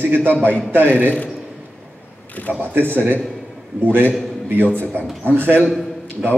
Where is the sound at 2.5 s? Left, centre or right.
Right.